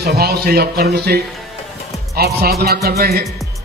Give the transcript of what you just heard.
स्वभाव से या कर्म से आप साधना कर रहे हैं।